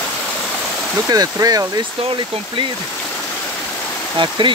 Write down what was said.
Look at the trail, it's totally complete. A creek.